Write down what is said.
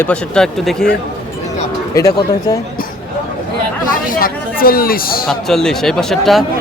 এই পাশেরটা একটু দেখি, এটা কত হয়েছে? 47। 47। এই পাশেরটা?